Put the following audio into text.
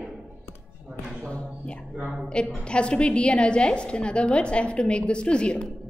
Yeah, it has to be de-energized. In other words, I have to make this to 0.